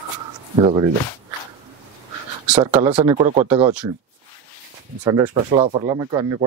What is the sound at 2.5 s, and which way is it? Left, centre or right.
Speech, centre.